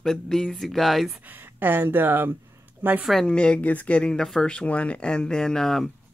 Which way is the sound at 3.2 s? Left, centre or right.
Left.